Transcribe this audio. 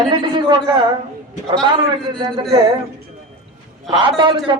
అన్నిటికీ కూడా ప్రధానమైనది ఏంటంటే పాఠాలు.